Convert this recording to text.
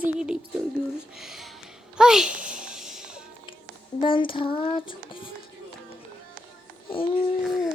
Zehirleyip söylüyoruz. Ay. Ben daha çok.